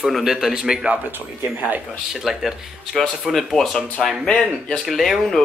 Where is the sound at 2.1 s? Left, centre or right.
Centre.